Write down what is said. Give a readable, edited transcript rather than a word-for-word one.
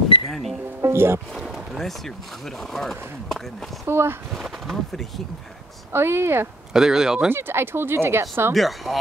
Vanny. Yeah. Bless your good heart. Oh my goodness. What? Not for the heating packs. Oh yeah. Are they really helping? I told you to get some. They're hot.